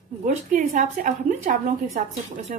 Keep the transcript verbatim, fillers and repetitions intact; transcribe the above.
गोश्त के हिसाब से अब हमने चावलों के हिसाब से इसे।